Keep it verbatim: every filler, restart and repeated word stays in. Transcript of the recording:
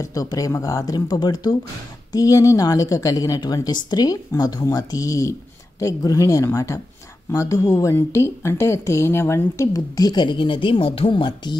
తో ప్రేమగా ఆదరింపబడుతూ తీయని నాలిక కలిగినటువంటి స్త్రీ మధుమతి, అంటే గృహిణి అనమాట. మధువు వంటి అంటే తేనె వంటి బుద్ధి కలిగినది మధుమతి.